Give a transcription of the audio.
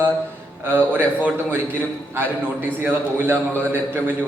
ഒരു എഫേർട്ടും ഒരിക്കലും ആരും നോട്ടീസ് ചെയ്യാതെ പോവില്ല എന്നുള്ളതിന്റെ ഏറ്റവും വലിയ.